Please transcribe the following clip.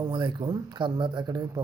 আসসালামু আলাইকুম, খান ম্যাথ একাডেমির।